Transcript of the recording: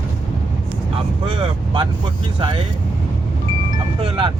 อำเภอบรรพตพิสัย อำเภอลาด